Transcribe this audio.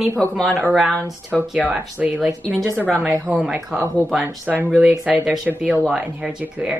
Pokemon around Tokyo, actually. Like, even just around my home, I caught a whole bunch. So I'm really excited. There should be a lot in Harajuku area.